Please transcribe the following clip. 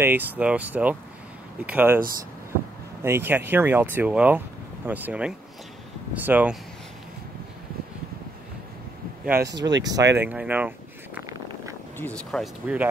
Face, though, still, because then you can't hear me all too well, I'm assuming. So, yeah, this is really exciting, I know. Jesus Christ, weird.